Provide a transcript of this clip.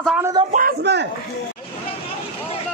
आने दो पास में।